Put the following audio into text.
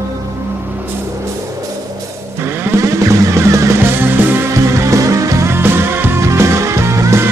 (no speech)